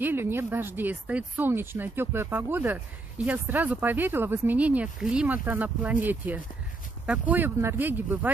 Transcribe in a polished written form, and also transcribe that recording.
Неделю нет дождей, стоит солнечная теплая погода, и я сразу поверила в изменение климата на планете. Такое в Норвегии бывает.